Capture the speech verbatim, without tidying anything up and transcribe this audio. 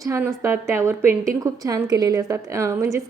छान असतात, त्यावर पेंटिंग खूप छान केलेले असतात. म्हणजेच.